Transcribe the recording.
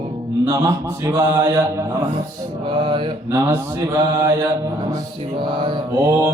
నమః శివాయ. నమః శివాయ. నమః శివాయ. నమః శివాయ. ఓం.